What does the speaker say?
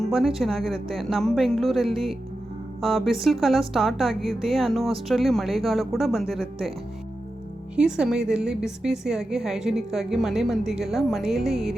ತುಂಬಾ ಚೆನ್ನಾಗಿರುತ್ತೆ. ನಮ್ಮ ಬೆಂಗಳೂರಲ್ಲಿ ಬಿಸಿಲು ಕಾಲ ಸ್ಟಾರ್ಟ್ ಆಗಿದೆ ಅನ್ನೋ ಅಷ್ಟರಲ್ಲಿ ಮಳೆಗಾಲ ಕೂಡ ಬಂದಿರುತ್ತೆ. ಈ ಸಮಯದಲ್ಲಿ ಬಿಸಿ ಬಿಸಿಯಾಗಿ ಹೈಜಿನಿಕ್ ಆಗಿ ಮನೆ ಮಂದಿಗೆಲ್ಲ ಮನೆಯಲ್ಲೇ ಈ.